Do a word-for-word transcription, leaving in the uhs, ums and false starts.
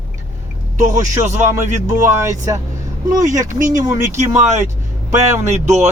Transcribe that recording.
Того, що з вами відбувається. Ну і як мінімум, які мають певний досвід.